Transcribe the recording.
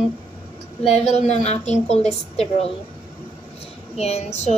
Level ng aking cholesterol. Yan. So,